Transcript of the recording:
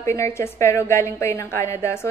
Pinurchase pero galing pa yun ng Canada. So,